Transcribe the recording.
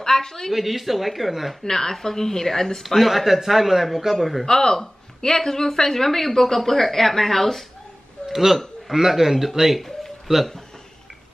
Actually. Wait, do you still like her or not? No, I fucking hate her. I despise her. No, at that time when I broke up with her. Oh, yeah, because we were friends. Remember you broke up with her at my house? Look, I'm not gonna do, like, look.